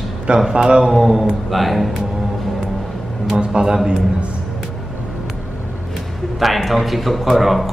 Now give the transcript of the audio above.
Então, fala umas palavrinhas. Tá, então o que que eu coloco?